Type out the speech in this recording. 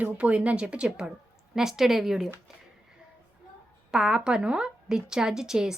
ఇరిగిపోయిందని చెప్పి చెప్పాడు. Next day video, పాపను డిశ్చార్జ్ చేసి.